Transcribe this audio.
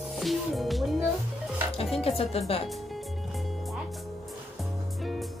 Soon. I think it's at the back. Back?